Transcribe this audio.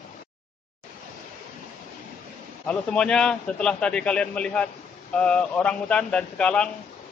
Halo semuanya, setelah tadi kalian melihat orangutan dan sekarang